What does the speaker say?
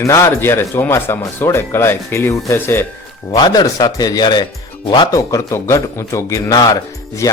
ગિરનાર જ્યારે ચોમાસામાં સોળે કળાએ ખીલી ઉઠે છે, વાદળ સાથે જ્યારે વાતો કરતો ગઢ ઊંચો ગિરનાર, જ્યાં.